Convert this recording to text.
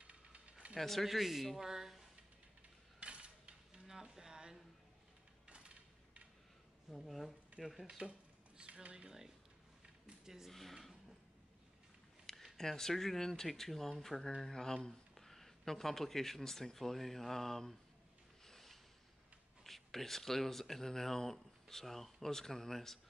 Yeah, Really surgery. Sore. Not bad. Not bad. You okay still? It's really like dizzy. Yeah, surgery didn't take too long for her. No complications, thankfully. Basically was in and out, so it was kind of nice.